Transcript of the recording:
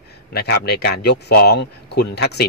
นะครับในการยกฟ้องคุณทักษิณ